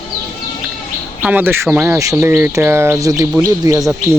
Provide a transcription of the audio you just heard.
আমাদের সময় আসলে এটা যদি বলি 2003।